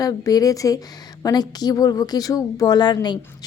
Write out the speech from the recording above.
বেড়েছে, মানে কি বলবো, কিছু বলার নেই।